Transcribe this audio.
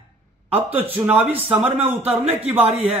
अब तो चुनावी समर में उतरने की बारी है।